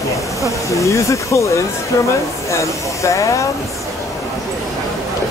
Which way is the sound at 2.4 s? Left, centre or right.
Left.